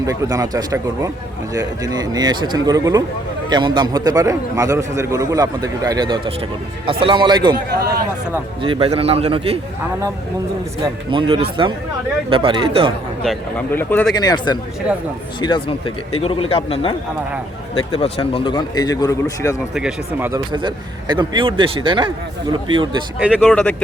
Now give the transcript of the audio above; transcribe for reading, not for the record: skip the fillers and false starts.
আমরা একটু জানার চেষ্টা করব যে যিনি নিয়ে এসেছেন গরুগুলো কেমন দাম হতে পারে, মাঝারো সাইজের গরুগুলো আপনাদেরকে একটু আইডিয়া দেওয়ার চেষ্টা করব। আসসালামু আলাইকুম। ওয়ালাইকুম আসসালাম। জি ভাইজানের নাম যেন কি? আমার নাম মঞ্জুরুল ইসলাম। মঞ্জুর ইসলাম ব্যাপারী, এই তো? যাক আলহামদুলিল্লাহ। কোথা থেকে নিয়ে আসছেন? সিরাজগঞ্জ। সিরাজগঞ্জ থেকে। এই গরুগুলো কি আপনার না? আমার, হ্যাঁ। দেখতে পাচ্ছেন বন্ধুগণ, এই যে গরুগুলো সিরাজগঞ্জ থেকে এসেছে, মাঝারো সাইজের, একদম পিওর দেশি, তাই না? এগুলো পিওর দেশি। এই যে গরুটা দেখতে